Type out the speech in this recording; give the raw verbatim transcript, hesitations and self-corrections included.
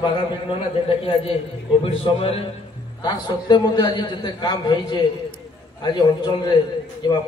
ବାଧା ବିଘ୍ନ ହେଲା, ଯେନ୍ଟାକି ଆଜି କୋଭିଡ ସମୟରେ, ତାର ସତ୍ତ୍ୱେ ମଧ୍ୟ ଆଜି ଯେତେ କାମ ହେଇଛେ ଆଜି ଅଞ୍ଚଳରେ କିମ୍ବା।